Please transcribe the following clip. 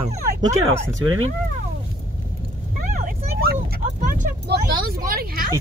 Look at Allison, see what I mean? Oh, it's like a bunch of Well, Bella's running house.